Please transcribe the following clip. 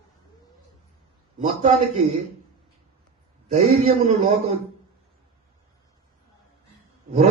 మొత్తానికి ధైర్యమును లోకం.